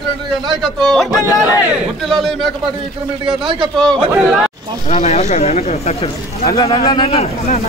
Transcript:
నాయకత్వం వర్ధిల్లాలి. మేకపాటి విక్రమ్ రెడ్డి గారి నాయకత్వం.